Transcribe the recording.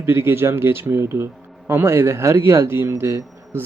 Bir gecem geçmiyordu. Ama eve her geldiğimde.